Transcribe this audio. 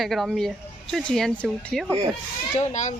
એક રમીએ. જો જીયાનસી ઉઠી હવે. જો નામ.